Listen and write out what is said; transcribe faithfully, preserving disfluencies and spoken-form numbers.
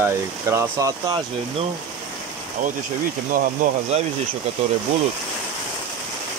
Красота же, ну. А вот еще, видите, много-много завязей еще, которые будут.